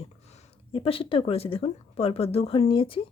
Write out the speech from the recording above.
এ পাশেরটাও করেছি, দেখুন পরপর দু ঘর নিয়েছি।